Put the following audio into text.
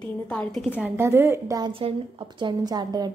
താഴത്തേക്ക് ചാണ്ടത് ഡാൻസറും അപ്പുചേട്ടനും ചാണ്ട.